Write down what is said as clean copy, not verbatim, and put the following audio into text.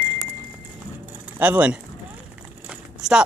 Evelyn, stop.